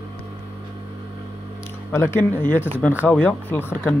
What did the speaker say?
ولكن هي تتبان خاوية في الآخر.